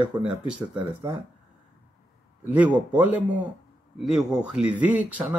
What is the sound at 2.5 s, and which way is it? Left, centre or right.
Speech, centre.